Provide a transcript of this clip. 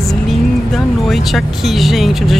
Linda noite aqui, gente, onde a